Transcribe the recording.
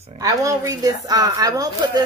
I won't read this. I won't put this.